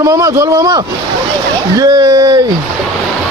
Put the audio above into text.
मामा, झोल मामा, ये.